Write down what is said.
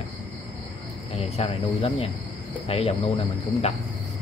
Cây này sau này nuôi lắm nha. Tại cái dòng nuôi này mình cũng đập.